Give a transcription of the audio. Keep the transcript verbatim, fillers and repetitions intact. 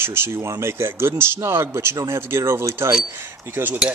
So you want to make that good and snug, but you don't have to get it overly tight, because with that